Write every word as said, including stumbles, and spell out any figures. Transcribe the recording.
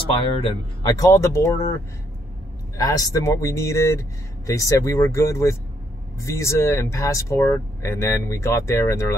Expired, and I called the border, asked them what we needed. They said we were good with visa and passport, and then we got there and they're like,